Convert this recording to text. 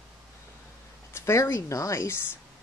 It's very nice.